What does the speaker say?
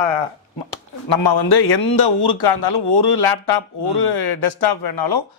நம்ம வந்து எந்த ஊருக்கா இருந்தாலும் ஒரு லேப்டாப் ஒரு டெஸ்க்டாப் வேணாலும்.